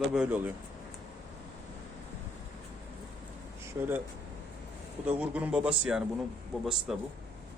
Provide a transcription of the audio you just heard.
Da böyle oluyor. Şöyle, bu da vurgunun babası yani, bunun babası da bu.